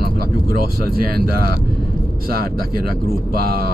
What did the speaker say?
La più grossa azienda sarda che raggruppa